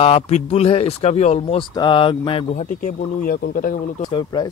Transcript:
Pitbull है, इसका भी ऑलमोस्ट मैं गुवाहाटी के बोलूँ या कोलकाता के बोलूँ तो इसका भी प्राइस।